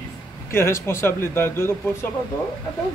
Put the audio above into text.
Porque a responsabilidade do aeroporto de Salvador é da